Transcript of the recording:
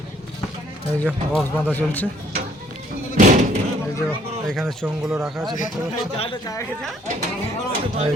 এই যে বক্স বাঁধা চলছে। এই যে এখানে চোঙগুলো রাখা আছে, দেখতে পাচ্ছ। এই।